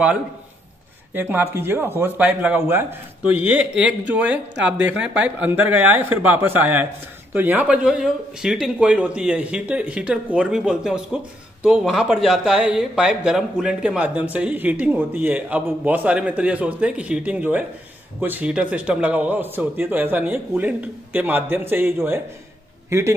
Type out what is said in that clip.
Valve, एक माफ़ कीजिएगा होस पाइप लगा हुआ है। तो ये एक जो है आप देख रहे हैं पाइप अंदर गया है फिर वापस आया है। तो यहाँ पर जो है जो हीटिंग कॉइल होती है, हीटर कोर भी बोलते हैं उसको, तो वहाँ पर जाता है ये पाइप, गर्म कूलेंट के माध्यम से ही हीटिंग होती है। अब बहुत सारे मित्र ये सोचते हैं कि हीटिंग जो है कुछ हीटर सिस्टम लगा होगा उससे होती है, तो ऐसा नहीं है, कूलेंट के माध्यम से ही जो है हीटिंग।